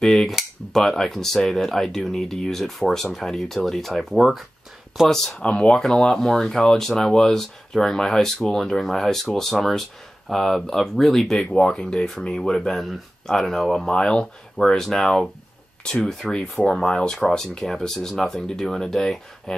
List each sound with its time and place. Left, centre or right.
0.0 s a sound: centre
0.7 s speech: centre
5.0 s speech: centre
5.4 s speech: left; by 11.6 s centre
11.6 s speech: centre
13.8 s speech: centre